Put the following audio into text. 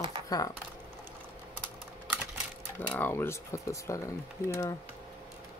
Crap. Now we just put this back in here.